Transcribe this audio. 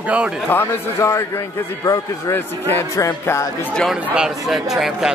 Goated. Thomas is arguing because he broke his wrist, he can't tramp cat. Because Jonah's about to set tramp cat.